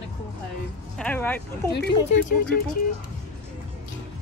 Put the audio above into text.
Call home. All right.